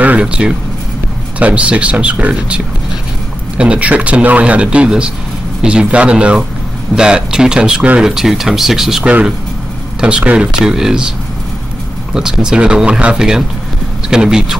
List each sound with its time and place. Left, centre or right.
0.0 s a sound: centre
1.4 s speech: centre
9.0 s speech: centre